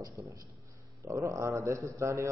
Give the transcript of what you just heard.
Nešto. Dobro, a na desnoj strani.